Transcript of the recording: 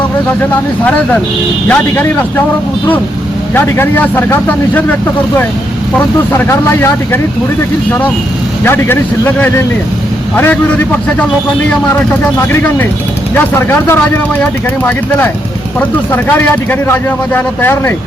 काँग्रेस असेल, आम्ही सारेजण या ठिकाणी रस्त्यावर उतरून या ठिकाणी या सरकारचा निषेध व्यक्त करतोय. परंतु सरकारला या ठिकाणी थोडी देखील शरम या ठिकाणी शिल्लक राहिलेली नाही. अनेक विरोधी पक्षाच्या लोकांनी, या महाराष्ट्राच्या नागरिकांनी या सरकारचा राजीनामा या ठिकाणी मागितलेला आहे, परंतु सरकार या ठिकाणी राजीनामा द्यायला तयार नाही.